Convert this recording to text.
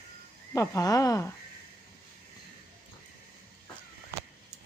বাবা।